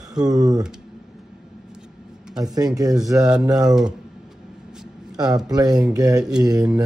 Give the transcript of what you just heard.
Who I think is now playing in